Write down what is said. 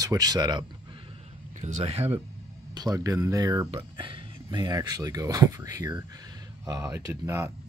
Switch setup, because I have it plugged in there, but it may actually go over here. I did not